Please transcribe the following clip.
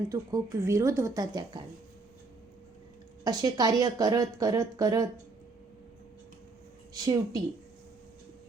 परंतु खूप विरोध होता त्या काळी. असे कार्य करत करत करत शेवटी.